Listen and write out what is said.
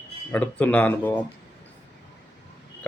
నడుపుతున్న అనుభవం.